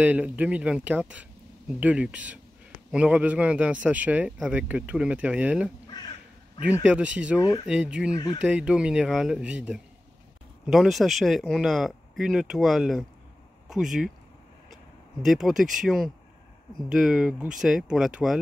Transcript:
2024 Deluxe. On aura besoin d'un sachet avec tout le matériel, d'une paire de ciseaux et d'une bouteille d'eau minérale vide. Dans le sachet, on a une toile cousue, des protections de gousset pour la toile.